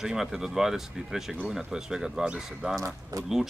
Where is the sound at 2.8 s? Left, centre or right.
Right.